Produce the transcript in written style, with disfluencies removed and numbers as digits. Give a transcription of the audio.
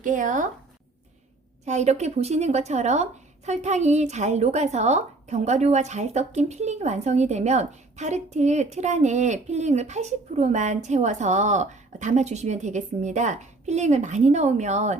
볼게요. 자, 이렇게 보시는 것처럼 설탕이 잘 녹아서 견과류와 잘 섞인 필링이 완성이 되면 타르트 틀 안에 필링을 80%만 채워서 담아주시면 되겠습니다. 필링을 많이 넣으면